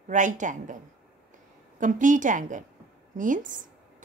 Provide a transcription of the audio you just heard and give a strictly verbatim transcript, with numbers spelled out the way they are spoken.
Right angle. Complete angle means.